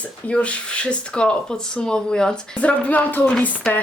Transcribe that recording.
Już wszystko podsumowując, zrobiłam tą listę.